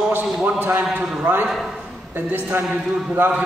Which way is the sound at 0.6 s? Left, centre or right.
Right.